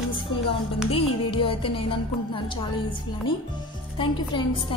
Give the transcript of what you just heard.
యూస్ఫుల్గా ఉంటుంది ఈ వీడియో అయితే నేను అనుకుంటున్నాను చాలా యూస్ఫుల్ అని. Thank you friends.